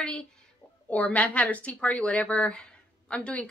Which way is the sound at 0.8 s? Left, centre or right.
Left.